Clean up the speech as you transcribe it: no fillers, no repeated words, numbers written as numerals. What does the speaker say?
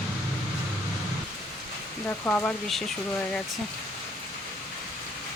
দেখো আবার বৃষ্টি শুরু হয়ে গেছে।